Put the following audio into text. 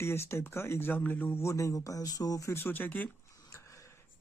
Type का exam ले लूँ, वो नहीं हो पाया। सो फिर सोचा कि